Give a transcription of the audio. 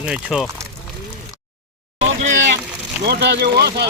ને 6. લોઠા જેવું હો સાહેબ.